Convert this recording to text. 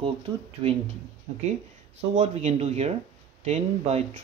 Equal to 20. Okay, so what we can do here, 10 by